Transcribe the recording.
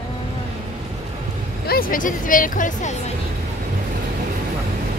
Domani si mangiate di vedere il Colosseo domani?